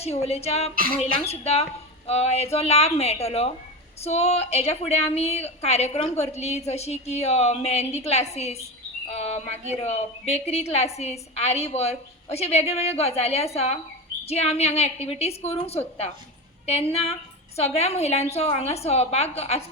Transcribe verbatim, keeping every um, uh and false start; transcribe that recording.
शिवोलेच्या महिलांक सुद्दां हेजो लाभ मेळटलो. सो हेज्या फुडें आमी कार्यक्रम करतली, जशी की मेहंदी क्लासीस, मागीर बेकरी क्लासीस, आरी वर्क, अशे वेगळे वेगळे गजाली आसा जी आमी हांगा एक्टिविटीज करूंक सोदता. तेन्ना सगळ्या महिलांचो हांगा सहभाग आसतलो.